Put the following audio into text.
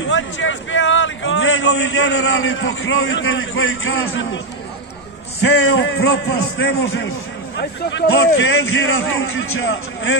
A njegovi generalni pokrovitelji koji kažu: Seo, propast ne možeš, dok je Edhira Tukića.